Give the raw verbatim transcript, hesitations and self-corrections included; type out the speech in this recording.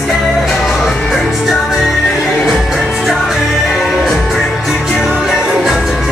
Prince Charming, Prince Charming, pretty cute.